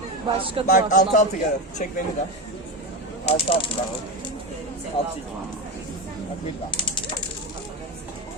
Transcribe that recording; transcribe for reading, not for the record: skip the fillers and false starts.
Bak Başka tuhaf olan. 6-6 gelir. Çek beni de. 6-6 bak. 6-2. Bak bir daha.